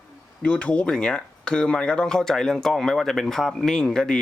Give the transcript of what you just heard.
YouTube อย่างเงี้ย คือมันก็ต้องเข้าใจเรื่องกล้องไม่ว่าจะเป็นภาพนิ่งก็ดี